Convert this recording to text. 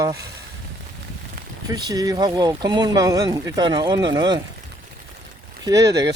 주식하고 그물망은 일단은 오늘은 피해야 되겠습니다.